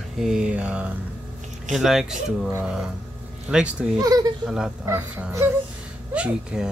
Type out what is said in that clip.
He likes to eat a lot of chicken.